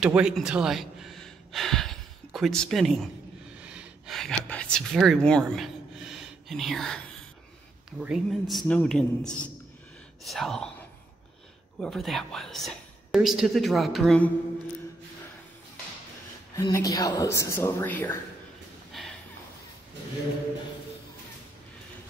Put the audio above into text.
To wait until I quit spinning. It's very warm in here. Raymond Snowden's cell, whoever that was. Here's to the drop room, and the gallows is over here.